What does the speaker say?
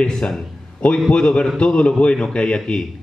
Hoy puedo ver todo lo bueno que hay aquí.